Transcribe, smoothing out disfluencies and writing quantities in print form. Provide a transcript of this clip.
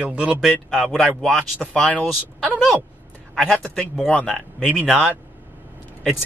A little bit. Would I watch the finals? I don't know. I'd have to think more on that. Maybe not. It's